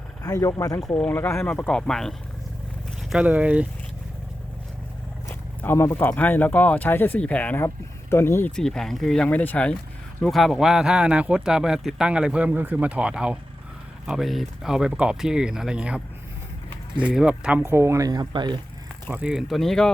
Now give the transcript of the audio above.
ให้ยกมาทั้งโครงแล้วก็ให้มาประกอบใหม่ ก็เลย เอามาประกอบให้แล้วก็ใช้แค่4แผงนะครับ ตัวนี้อีก4แผงคือยังไม่ได้ใช้ ลูกค้าบอกว่าถ้าอนาคตจะมาติดตั้งอะไรเพิ่มก็คือมาถอดเอาไปประกอบที่อื่นอะไรอย่างเงี้ยครับ หรือแบบทำโครงอะไรเงี้ยครับไปประกอบที่อื่น ตัวนี้ก็